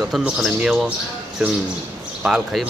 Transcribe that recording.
Joto nukha miya o chwng pal khai.